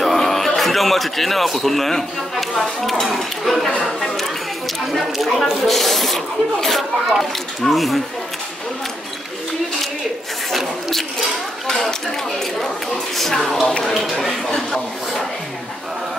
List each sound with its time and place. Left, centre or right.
0.0 s a man's voice: centre
4.0 s chatter: centre
5.1 s speech: centre
11.6 s speech: centre
13.7 s speech: centre